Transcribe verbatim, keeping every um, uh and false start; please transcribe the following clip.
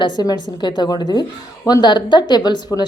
ಹಸಿಮೆಣಸಿನ್ಕಾಯಿ ತೊಗೊಂಡಿದ್ದೀವಿ. ಒಂದು ಅರ್ಧ ಟೇಬಲ್ ಸ್ಪೂನ್.